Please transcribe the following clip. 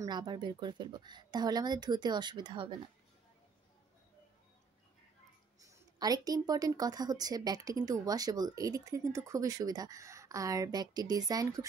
আমরা আবার বের করে ফেলবো, তাহলে আমাদের ধুতে অসুবিধা হবে না। আরেকটি ইম্পর্টেন্ট কথা হচ্ছে ব্যাগটি কিন্তু ওয়াশেবল, এই দিক থেকে কিন্তু খুবই সুবিধা। আর ব্যাগটি ডিজাইন খুব